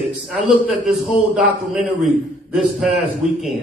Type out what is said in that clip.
I looked at this whole documentary this past weekend.